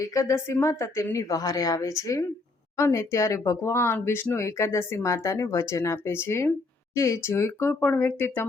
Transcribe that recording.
એકાદશી માતા તેમની વહારે આવે છે અને ત્યારે ભગવાન વિષ્ણુ એકાદશી માતાને વચન આપે છે કે જે કોઈ પણ વ્યક્તિ.